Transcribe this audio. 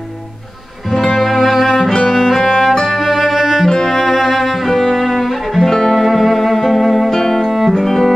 (no speech)